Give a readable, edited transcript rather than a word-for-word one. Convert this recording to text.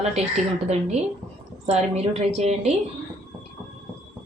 చాలా టేస్టీగా ఉంటుందండి. ఒకసారి మీరు ట్రై చేయండి.